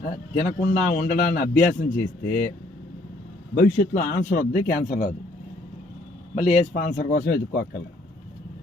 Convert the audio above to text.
తినకుండా ఉండడాన్ని అభ్యాసం చేస్తే భవిష్యత్తులో ఆన్సర్ వద్దు, క్యాన్సర్ రాదు. మళ్ళీ ఏ స్పాన్సర్ కోసం ఎదుర్కోక్కర్లే.